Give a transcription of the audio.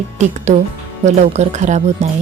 टिकतो व लवकर खराब होत नाही.